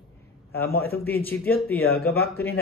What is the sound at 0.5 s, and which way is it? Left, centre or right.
Speech, left.